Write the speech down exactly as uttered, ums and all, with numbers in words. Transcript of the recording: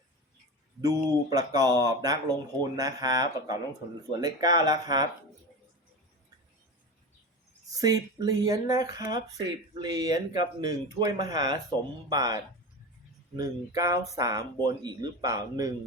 ดูประกอบนักลงทุนนะครับ ประกอบนักลงทุนส่วนเลขเก้าแล้วครับ สิบเหรียญนะครับสิบเหรียญกับหนึ่งถ้วยมหาสมบัติ หนึ่งเก้าสามบนอีกหรือเปล่าหนึ่ง